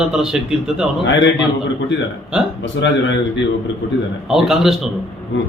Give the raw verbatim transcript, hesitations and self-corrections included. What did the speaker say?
ಥರ ಶಕ್ತಿ ಇರ್ತದೆ ಅವನು. ರಾಯರೆಡ್ಡಿ ಒಬ್ಬರು ಕೊಟ್ಟಿದ್ದಾರೆ. ಹಾ? ಬಸವರಾಜ ರಾಯರೆಡ್ಡಿ ಒಬ್ಬರು ಕೊಟ್ಟಿದ್ದಾರೆ. ಅವ್ರು ಕಾಂಗ್ರೆಸ್ನವರು. ಹ್ಮ್.